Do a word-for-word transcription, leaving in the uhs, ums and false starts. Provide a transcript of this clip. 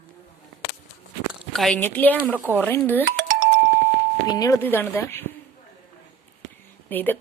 കഴിഞ്ഞിട്ടില്ല, നമ്മുടെ കുറേ ഉണ്ട്. പിന്നെയുള്ളത് ഇതാണിത്. ഇത്.